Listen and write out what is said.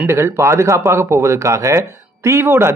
நண்டுகள் பாதுகாப்பாக போவதற்காக தீவோட.